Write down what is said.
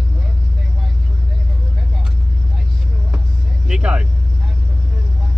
Nico.